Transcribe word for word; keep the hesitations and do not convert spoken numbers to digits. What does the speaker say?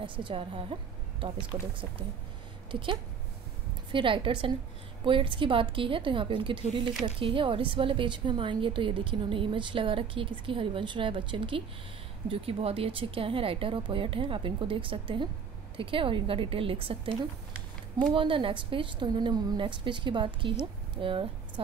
ऐसे जा रहा है, तो आप इसको देख सकते हैं, ठीक है। फिर writers and poets की बात की है तो यहाँ पे उनकी थ्योरी लिख रखी है। और इस वाले पेज पे हम आएंगे तो ये देखिए इन्होंने इमेज लगा रखी है किसकी, हरिवंश राय बच्चन की, जो कि बहुत ही अच्छे क्या है, राइटर और पोएट हैं, आप इनको देख सकते हैं, ठीक है, और इनका डिटेल लिख सकते हैं। Move on the next page, तो इन्होंने नेक्स्ट पेज की बात की है।